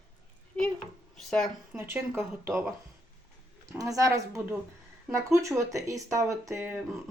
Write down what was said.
І все, начинка готова. Зараз буду накручувати і ставити.